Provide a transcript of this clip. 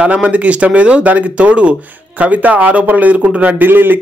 చాలా మందికి ఇష్టం లేదు. దానికి తోడు కవిత ఆరోపణలు ఎదుర్కొంటున్న ఢిల్లీ.